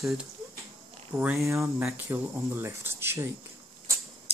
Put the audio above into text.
Brown macule on the left cheek.